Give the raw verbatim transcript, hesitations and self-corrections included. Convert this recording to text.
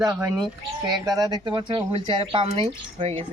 হয়নি। তো এক দাদা দেখতে পাচ্ছ হুইল চেয়ারে পাম নেই হয়ে গেছে।